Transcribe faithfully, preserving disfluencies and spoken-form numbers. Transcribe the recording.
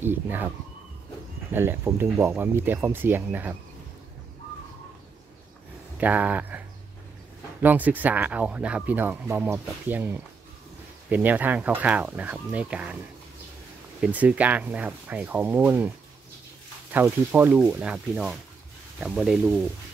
อีกนะครับ นั่นแหละผมถึงบอกว่ามีแต่ความเสี่ยงนะครับ กา ลองศึกษาเอานะครับ พี่น้องบ่าวมอบกับเพียง เป็นแนวทางคร่าวๆนะครับ ในการ เป็นสื่อกลางนะครับ ให้ข้อมูล เท่าที่พ่อรู้นะครับ พี่น้อง แต่บ่ได้รู้